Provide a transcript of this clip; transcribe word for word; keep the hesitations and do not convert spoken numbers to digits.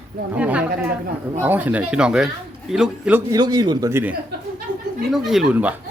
นอนไม่ไหนกันนี่ครับพี่น้อง เอาที่ไหนพี่น้องเอ้ยอีลูกอีลูกอีลูกอีหลุนตัวที่นี่ อีลูกอีหลุนว่ะ